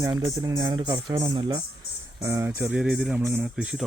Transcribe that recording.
ഞാൻ എന്താ വെച്ചിട്ടുണ്ടെങ്കിൽ ഞാനൊരു കർഷകനൊന്നല്ല, ചെറിയ രീതിയിൽ നമ്മളിങ്ങനെ കൃഷി.